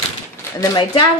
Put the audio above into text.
And then my dad